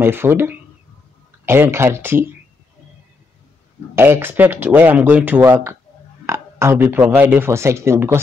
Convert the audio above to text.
My food. I don't carry tea. I expect where I'm going to work, I'll be provided for such thing because.